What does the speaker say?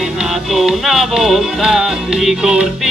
Nato una volta, ricordi.